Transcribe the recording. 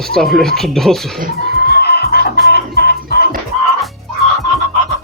Ставлю эту дозу.